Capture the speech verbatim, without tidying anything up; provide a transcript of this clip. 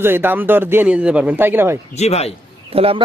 দাম দর দিয়ে নিয়ে যেতে পারবেন, তাই কিনা ভাই? জি ভাই। তাহলে আমরা।